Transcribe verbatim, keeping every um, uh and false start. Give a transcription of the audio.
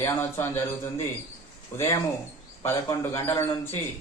కళ్యాణోత్సవం జరుగుతుంది. ఉదయము పదకొండు గంటల నుంచి.